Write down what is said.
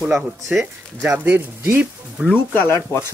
খোলা হচ্ছে, যাদের deep blue colour পছন্দ।